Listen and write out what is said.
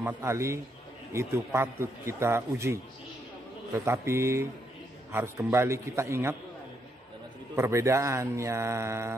Ali itu patut kita uji. Tetapi harus kembali kita ingat perbedaannya.